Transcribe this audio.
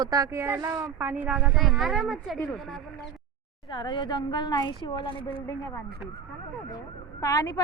होता की याला पाणी लागायचं म्हणजे मुश्किल होतं. अरे, यो जंगल नाही शिवल आणि बिल्डिंग आहे बांधतील. पाणी.